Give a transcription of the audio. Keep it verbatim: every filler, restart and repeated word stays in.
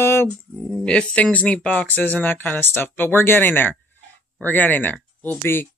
If things need boxes and that kind of stuff. But we're getting there. We're getting there. We'll be